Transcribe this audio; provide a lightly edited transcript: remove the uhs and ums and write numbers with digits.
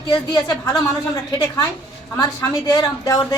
Case দিয়েছে, ভালো মানুষ, আমরা খেটে খাই। আমার স্বামীদের দেওরদের।